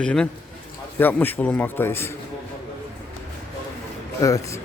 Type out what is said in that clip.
Yapmış bulunmaktayız. Evet.